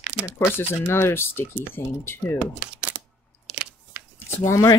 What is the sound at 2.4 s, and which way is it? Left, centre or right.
Speech, centre.